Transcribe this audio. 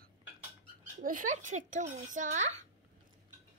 بفتفت هو صح؟